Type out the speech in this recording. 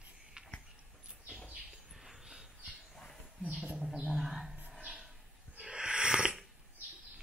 那回来把它来。